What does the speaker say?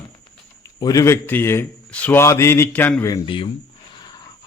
ഒരു വ്യക്തിയെ സ്വാധീനിക്കാൻ വേണ്ടിയും.